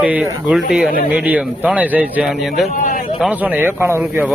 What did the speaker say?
ગુલટી અને મીડિયમ ત્રણેય સાઈઝ છે આની અંદર. 391 રૂપિયા.